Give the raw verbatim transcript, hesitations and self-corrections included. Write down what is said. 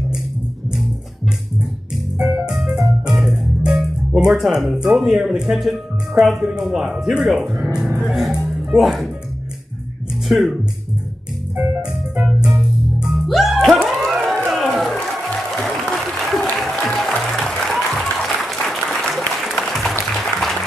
Okay. One more time. I'm gonna throw it in the air. I'm gonna catch it. The crowd's gonna go wild. Here we go. One, two.